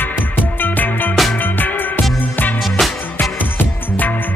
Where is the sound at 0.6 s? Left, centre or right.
Left.